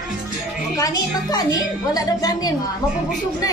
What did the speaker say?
Magkanin, magkanin. Wala na kanin. Mabubusog na.